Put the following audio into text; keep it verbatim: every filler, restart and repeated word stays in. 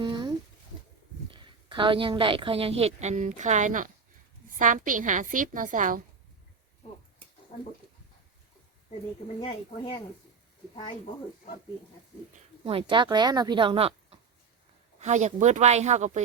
ม เขายังได้เขายังเห็ดอันคายเนาะ สามปิ่งหาซิบเนาะสาว มันบ่ แต่นี่ก็มันใหญ่พอแห้งสิพายบ่เหยสามปีห้าสิบ หวยจักแล้วเนาะพี่น้องเนาะ เฮาอยากเบิดไว้เฮาก็ไป